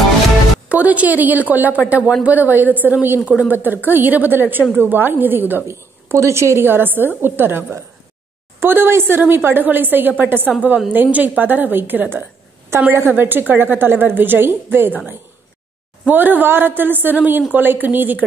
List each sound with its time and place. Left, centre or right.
0.7 s a woman's voice: right
5.7 s speech: right
6.6 s speech: right
16.1 s speech: right